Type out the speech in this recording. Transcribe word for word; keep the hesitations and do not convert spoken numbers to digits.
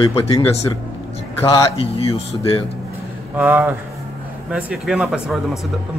Ypatingas ir ką į jį jūs sudėjot? A, mes kiekvieną pasirodymą